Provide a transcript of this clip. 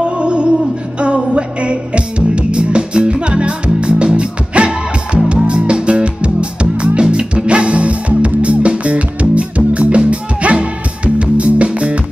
Away. Come on now. Hey! Hey! Hey!